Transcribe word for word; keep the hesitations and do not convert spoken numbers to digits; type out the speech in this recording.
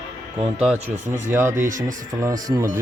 Kontağı açıyorsunuz. Yağ değişimi sıfırlansın mı diyor.